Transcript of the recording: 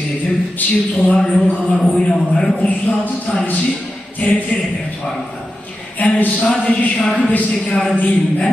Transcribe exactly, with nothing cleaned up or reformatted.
Sirtolar, lonkalar, oyun havaları otuz altı tanesi T R T repertuarında. Yani sadece şarkı bestekarı değilim ben.